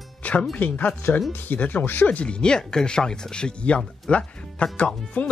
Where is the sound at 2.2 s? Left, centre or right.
Left.